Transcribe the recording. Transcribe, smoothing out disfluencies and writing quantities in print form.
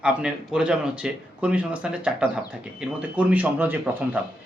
আপনি পড়ে যাবেন হচ্ছে কর্মী সংস্থানের চারটা ধাপ থাকে, এর মধ্যে কর্মী সংগ্রহ যে প্রথম ধাপ,